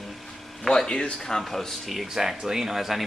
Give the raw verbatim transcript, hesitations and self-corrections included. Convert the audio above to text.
What is compost tea exactly? You know, has anybody